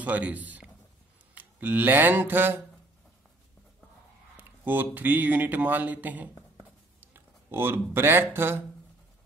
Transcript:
Is length को 3 unit मान लेते हैं और ब्रेड्थ।